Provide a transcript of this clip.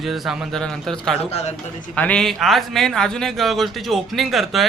पूजेचं सामान जरा नंतरच काढू. आणि आज मेन अजून एक गोष्टीची ओपनिंग करतोय.